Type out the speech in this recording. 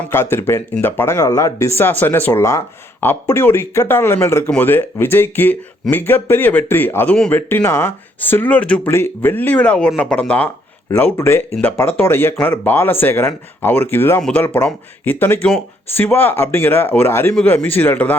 காத்திருப்பேன். இந்த படங்களெல்லாம் டிசாஸ்டர்னே சொல்லலாம். அப்படி ஒரு இக்கட்டான நிலைமையில் இருக்கும்போது விஜய்க்கு மிகப்பெரிய வெற்றி, அதுவும் வெற்றினா சில்வர் ஜூப்ளி வெள்ளி விழா ஓடின படம் தான் லவ் டுடே. இந்த படத்தோட இயக்குனர் பாலசேகரன், அவருக்கு இதுதான் முதல் படம். இத்தனைக்கும் சிவா அப்படிங்கிற ஒரு அறிமுக மியூசிக் டைரக்டர் தான்.